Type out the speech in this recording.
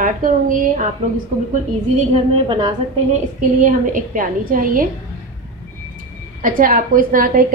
Start करूँगी। आप लोग इसको बिल्कुल इजीली घर में बना सकते हैं। इसके लिए हमें एक प्याली चाहिए। अच्छा, आपको इस तरह का एक